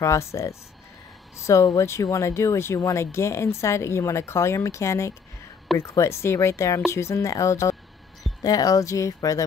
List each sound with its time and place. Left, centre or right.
0.0 s speech: left
8.4 s speech: left